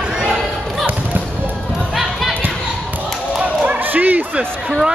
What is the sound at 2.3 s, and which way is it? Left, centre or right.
Basketball bounce, right.